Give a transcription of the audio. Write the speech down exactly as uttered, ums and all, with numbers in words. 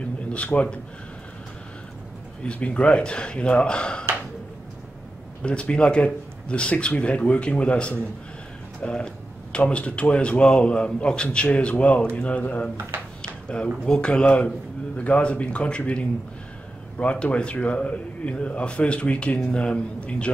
In, in the squad, he's been great, you know. But it's been like at the six we've had working with us, and uh, Thomas du Toit as well, um, Ox Nché as well, you know, um, uh Wilco Louw. The guys have been contributing right the way through. Uh, in our first week in um, in.